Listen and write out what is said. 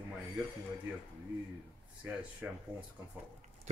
Снимаем верхнюю одежду и все ощущаем полностью комфортно.